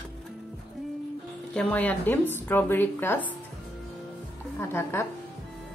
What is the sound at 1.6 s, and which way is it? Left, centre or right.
A woman's voice, left.